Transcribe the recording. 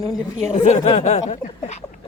വലിയ.